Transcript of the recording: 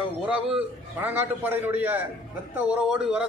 உறவு பனங்காட்டுப்படையினுடைய இரத்த உறவோடு வர.